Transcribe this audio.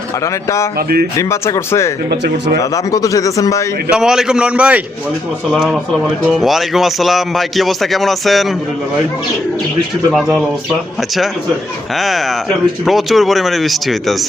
আটানেরটা মাদি। ডিম বাচ্চা করছে? ডিম বাচ্চা করছে ভাই। দাম কত চাইতেছেন ভাই? আসসালামু আলাইকুম নন ভাই। ওয়ালাইকুম আসসালাম, আসসালামু আলাইকুম। ওয়ালাইকুম আসসালাম ভাই, কি অবস্থা, কেমন আছেন? আলহামদুলিল্লাহ ভাই, বৃষ্টিতে নাজাল অবস্থা। আচ্ছা, হ্যাঁ, প্রচুর পরিমাণে বৃষ্টি হইতাছে।